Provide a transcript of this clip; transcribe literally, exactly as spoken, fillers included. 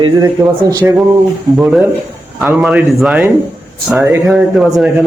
এই যে দেখতে পাচ্ছেন সেগুন বোর্ডের আলমারি ডিজাইন। এখানে দেখতে পাচ্ছেন এখানে।